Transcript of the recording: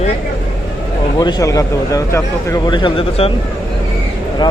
ও বরিশাল ঘাট দেবো। যারা চাঁদপুর থেকে বরিশাল যেতে চান।